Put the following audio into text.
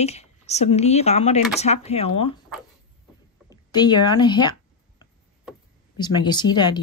Så den lige rammer den tap herover. Det hjørne her. Hvis man kan sige, der er et.